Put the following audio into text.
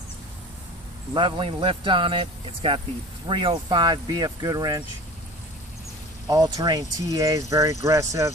Leveling lift on it. It's got the 305 BF Goodrich all-terrain TAs, very aggressive.